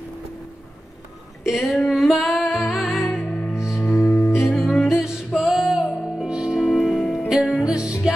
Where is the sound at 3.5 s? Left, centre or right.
Centre.